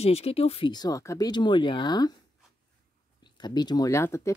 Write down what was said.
Gente, o que que eu fiz? Ó, acabei de molhar. Acabei de molhar, tá até